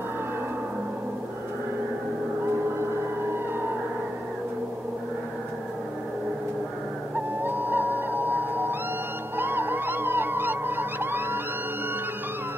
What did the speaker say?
(no speech)